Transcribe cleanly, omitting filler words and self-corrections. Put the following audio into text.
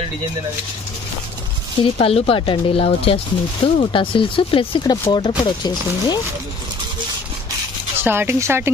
ఇది పళ్ళు పాట అండి, ఇలా వచ్చేస్తుంది with tassels plus ఇక్కడ బోర్డర్ కూడా వచ్చేసింది. స్టార్టింగ్.